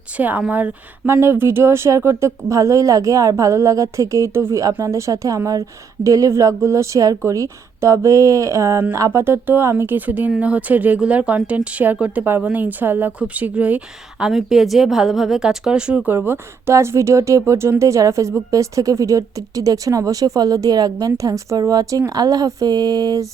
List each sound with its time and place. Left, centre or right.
0.2 s speech: right
9.2 s speech: right
14.3 s a woman's voice: centre
16.0 s speech: right
21.2 s speech: right